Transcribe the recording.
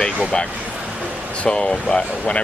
They go back. So whenever.